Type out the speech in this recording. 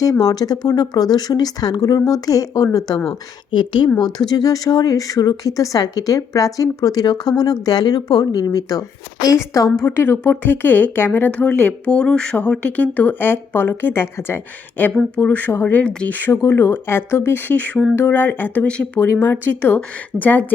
মর্যাদাপূর্ণ প্রদর্শনী স্থানগুলোর মধ্যে অন্যতম। এটি মধ্যযুগীয় শহরের সুরক্ষিত সার্কিটের প্রাচীন প্রতিরক্ষামূলক দেয়ালের উপর নির্মিত। এই স্তম্ভটির উপর থেকে ক্যামেরা ধরলে পুরো শহরটি কিন্তু এক পলকে দেখা যায় এবং পুরো শহরের দৃশ্যগুলো এত বেশি সুন্দর আর এত বেশি পরিমার্জিত যা।